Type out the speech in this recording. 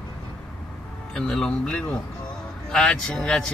En el ombligo. Ah, chinga.